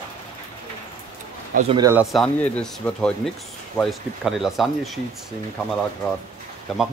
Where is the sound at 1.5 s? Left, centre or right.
Centre.